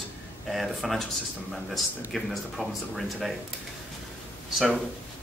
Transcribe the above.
the financial system and this given us the problems that we're in today. So.